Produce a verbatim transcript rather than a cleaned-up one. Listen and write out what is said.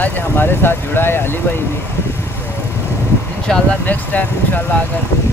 आज हमारे साथ जुड़ा है अली भाई भी। तो इंशाल्लाह नेक्स्ट टाइम इंशाल्लाह अगर।